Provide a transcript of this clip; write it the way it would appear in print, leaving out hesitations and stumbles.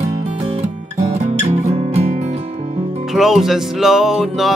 Close and slow, not